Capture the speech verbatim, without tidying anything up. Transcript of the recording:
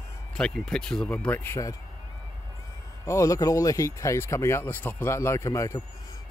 Taking pictures of a brick shed. Oh, look at all the heat haze coming out the top of that locomotive.